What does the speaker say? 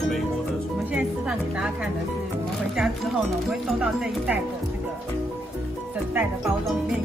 美国的。我们现在示范给大家看的是，我们回家之后呢，我们会收到这一袋的这个整袋的包装，里面。